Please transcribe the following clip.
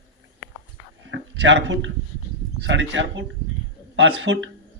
4 फूट, 4.5 फूट, 5 फूट.